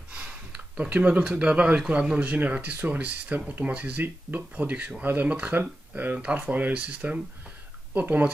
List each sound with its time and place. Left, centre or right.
0.1 s speech: right
6.1 s speech: centre